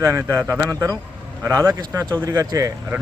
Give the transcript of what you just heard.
తదనంతరం రాధాకృష్ణ చౌదరి గారిచే